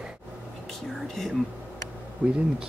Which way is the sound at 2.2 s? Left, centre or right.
Right.